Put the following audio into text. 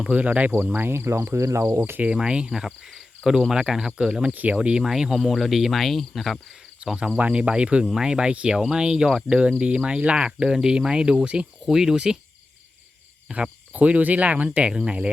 พื้นเราได้ผลไหมรองพื้นเราโอเคไหมนะครับ ก็ดูมาแล้วกันครับเกิดแล้วมันเขียวดีไหมฮอร์โมนเราดีไหมนะครับ2-3 วันนี้ใบผึ่งไหมใบเขียวไหมยอดเดินดีไหมรากเดินดีไหมดูสิคุยดูสิ นะครับคุยดูสิรากมันแตกถึงไหนแล้ว